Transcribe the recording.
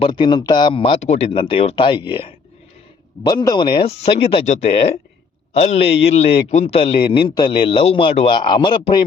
ಬರ್ತೀನಂತ ಮಾತು ಕೊಟ್ಟಿದ್ದಂತೆ ಇವ್ರ ತಾಯಿಗೆ. ಬಂದವನೇ ಸಂಗೀತ ಜೊತೆ ಅಲ್ಲಿ ಇಲ್ಲಿ ಕುಂತಲ್ಲಿ ನಿಂತಲ್ಲಿ ಲವ್ ಮಾಡುವ ಅಮರ ಪ್ರೇಮಿ.